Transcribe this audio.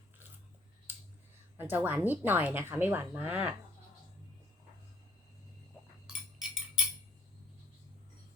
มันจะหวานนิดหน่อยนะคะ ไม่หวานมาก